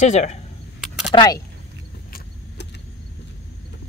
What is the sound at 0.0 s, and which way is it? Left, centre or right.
Speech, left.